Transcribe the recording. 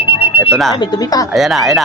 Ito na. Ay, may dumi pa. Ayan na, ayan na.